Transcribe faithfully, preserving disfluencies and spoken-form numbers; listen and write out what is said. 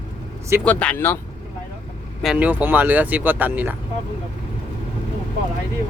สิบกว่าตันเนาะ มันไหลแล้วครับ แม่นอยู่ผมว่าเหลือสิบกว่าตันนี่ล่ะ พ่อเพิ่งกับ พ่อไหลที่